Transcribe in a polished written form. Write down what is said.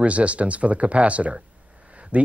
Resistance for the capacitor. The